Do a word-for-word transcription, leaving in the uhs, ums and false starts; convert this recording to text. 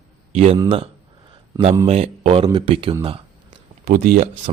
എന്ന് നമ്മെ ഓർമ്മിപ്പിക്കുന്ന പുതിയ.